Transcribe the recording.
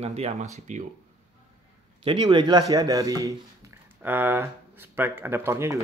nanti sama CPU. Jadi udah jelas ya dari spek adaptornya juga.